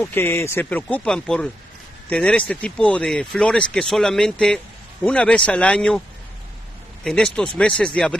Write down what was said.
Que se preocupan por tener este tipo de flores que solamente una vez al año, en estos meses de abril.